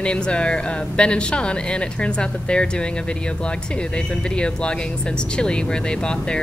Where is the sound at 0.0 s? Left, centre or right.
Centre.